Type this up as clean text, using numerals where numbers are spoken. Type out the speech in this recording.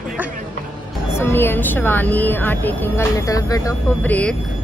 So me and Shivani are taking a little bit of a break.